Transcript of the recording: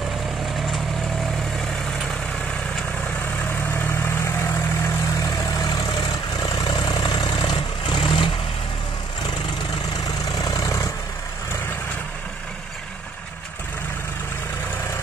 (no speech)